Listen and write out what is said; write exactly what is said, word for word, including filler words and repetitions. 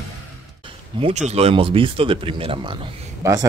Muchos lo hemos visto de primera mano. Vas a